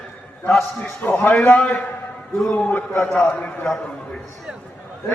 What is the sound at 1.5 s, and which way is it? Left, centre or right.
Speech, centre.